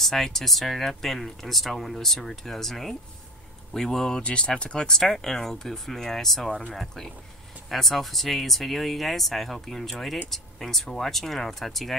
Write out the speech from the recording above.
Decide to start it up and install Windows Server 2008. We will just have to click start and it will boot from the ISO automatically. That's all for today's video, you guys. I hope you enjoyed it. Thanks for watching, and I'll talk to you guys.